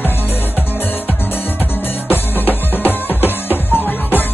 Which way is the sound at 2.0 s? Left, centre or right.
Left.